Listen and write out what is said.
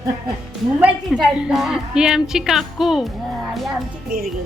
मुंबईचीच आहेत ना? ही आमची काकू. हा, ही आमची.